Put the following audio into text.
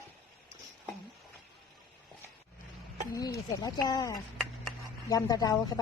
หอม นี่เสร็จแล้วจ้า ยำสะเดา